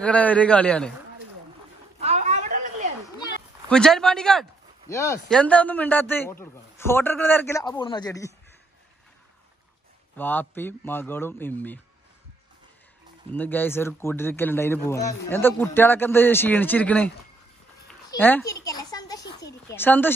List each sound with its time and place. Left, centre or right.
0.0 s a man's voice: centre
2.0 s a sound: centre
3.6 s speech: centre
10.1 s speech: centre
13.3 s speech: centre
18.2 s speech: centre